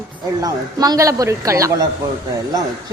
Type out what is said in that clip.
எல்லாம் வச்சு மங்கள பொருட்கள்லாம். மங்கள பொருட்கள் எல்லாம் வச்சு.